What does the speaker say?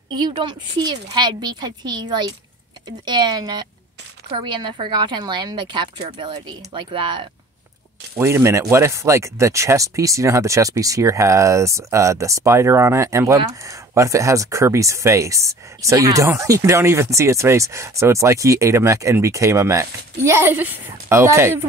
You don't see his head because he's like in Kirby and the Forgotten Land, the capture ability, like that. Wait a minute. What if, like, the chest piece, you know how the chest piece here has the spider on it emblem? Yeah. What if it has Kirby's face? So you don't even see his face. So it's like he ate a mech and became a mech. Yes. Okay. That is